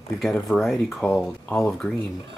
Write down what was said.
We've got a variety called olive green.